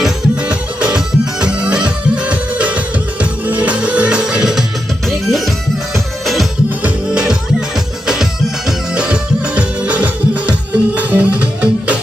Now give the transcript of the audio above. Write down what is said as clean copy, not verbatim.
মেঘের।